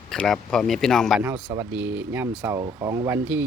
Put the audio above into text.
ครับ พ่อแม่พี่น้องบ้านเฮา สวัสดียามเช้าของวันที่